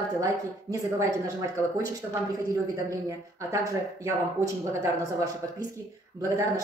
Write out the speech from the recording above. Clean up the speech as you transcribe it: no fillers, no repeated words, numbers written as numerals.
Ставьте лайки, не забывайте нажимать колокольчик, чтобы вам приходили уведомления. А также я вам очень благодарна за ваши подписки, благодарна.